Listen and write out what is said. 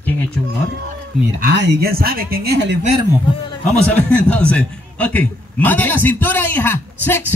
¿Quién echó un honor? Mira, ay, ya sabe quién es el enfermo. Vamos a ver entonces. Ok, mano en la cintura, hija. Sexy.